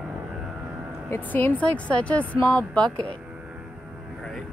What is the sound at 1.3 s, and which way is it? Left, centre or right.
Speech, left.